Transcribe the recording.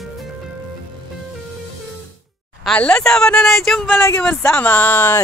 Halo sahabat Nana, jumpa lagi bersama.